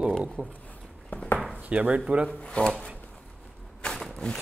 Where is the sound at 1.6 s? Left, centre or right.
Right.